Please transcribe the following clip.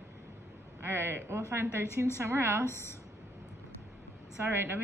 All right, we'll find 13 somewhere else. It's all right, no.